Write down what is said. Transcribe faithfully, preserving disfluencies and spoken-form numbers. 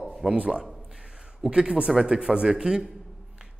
Vamos lá. O que que você vai ter que fazer aqui?